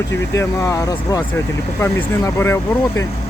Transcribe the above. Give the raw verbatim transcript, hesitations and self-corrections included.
Йде на разбрасывателі, поки місь не набере обороти.